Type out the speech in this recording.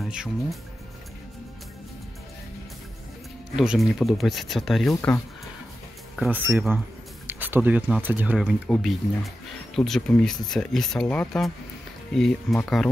Чому? Дуже мені подобається ця тарілка. Красива. 119 гривень обідня. Тут же поміститься і салата, і макарони.